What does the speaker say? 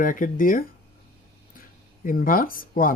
Bracket দিয়ে inverse one.